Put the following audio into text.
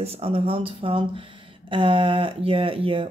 Aan de hand van je